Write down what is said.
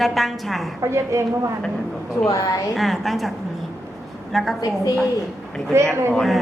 ก็ตั้งฉาก เขาเย็บเองเมื่อวานนี้ สวย ตั้งฉากตรงนี้ แล้วก็โค้งไป เซ็กซี่ อันนี้คือแยกคอ